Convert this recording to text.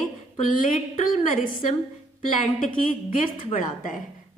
तो lateral meristem plant की गिर्थ बढ़ाता है।